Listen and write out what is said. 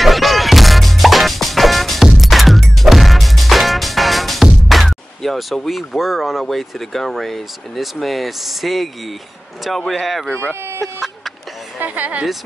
Yo, so we were on our way to the gun range, and this man, Siggy, tell me what happened, bro. This